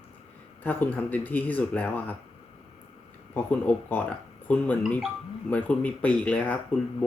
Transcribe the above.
ถ้าคุณทำเต็มที่ที่สุดแล้วอะครับ พอคุณโอบกอดอะคุณเหมือนคุณมีปีกเลยครับ คุณ